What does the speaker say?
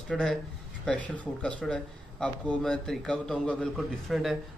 Custard है, special fruit custard है। आपको मैं तरीका बताऊंगा, बिल्कुल डिफरेंट है।